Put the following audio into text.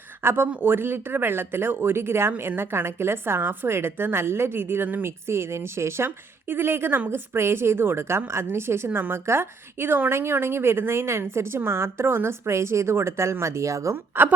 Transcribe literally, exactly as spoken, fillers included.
അപ്പം ഒരു ലിറ്റർ വെള്ളത്തിൽ ഒരു ഗ്രാം എന്ന കണക്കിൽ സാഫ് എടുത്ത് നല്ല രീതിയിലൊന്ന് മിക്സ് ചെയ്തതിന് ശേഷം ഇതിലേക്ക് നമുക്ക് സ്പ്രേ ചെയ്ത് കൊടുക്കാം. അതിനുശേഷം നമുക്ക് ഇത് ഉണങ്ങി ഉണങ്ങി വരുന്നതിനനുസരിച്ച് മാത്രം ഒന്ന് സ്പ്രേ ചെയ്ത് കൊടുത്താൽ മതിയാകും. അപ്പോൾ.